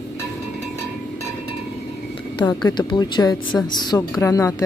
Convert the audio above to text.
Так, это получается сок граната.